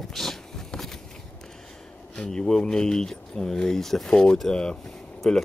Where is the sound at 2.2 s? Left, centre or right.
Centre.